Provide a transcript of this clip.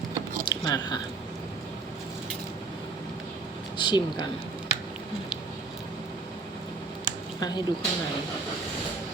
มาค่ะ ชิมกัน มาให้ดูข้างใน